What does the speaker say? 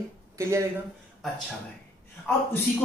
Clear एकदम? अच्छा भाई, अब उसी को।